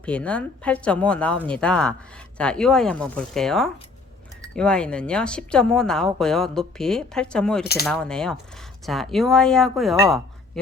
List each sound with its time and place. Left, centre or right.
0.0 s a woman's voice: centre
7.6 s speech: left
7.9 s a woman's voice: centre